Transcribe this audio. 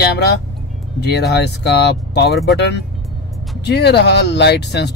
Camera, ये रहा इसका पावर बटन, ये रहा लाइट सेंस।